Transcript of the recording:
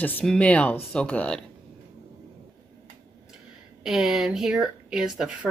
It smells so good. And here is the